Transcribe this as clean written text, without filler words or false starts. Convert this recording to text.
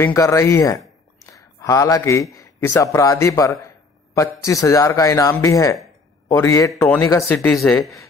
कर रही है। हालांकि इस अपराधी पर 25,000 का इनाम भी है और ये ट्रोनिका सिटी से।